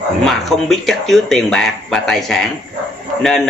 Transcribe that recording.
mà không biết chất chứa tiền bạc và tài sản, nên.